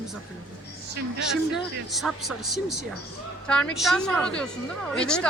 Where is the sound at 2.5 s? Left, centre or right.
Left.